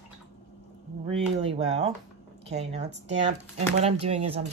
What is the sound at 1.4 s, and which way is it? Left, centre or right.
Speech, centre.